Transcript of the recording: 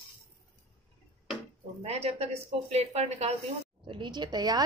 तो मैं जब तक इसको प्लेट पर निकालती हूँ, तो लीजिए तैयार।